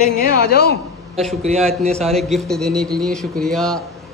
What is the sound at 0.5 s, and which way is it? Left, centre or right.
Speech, left.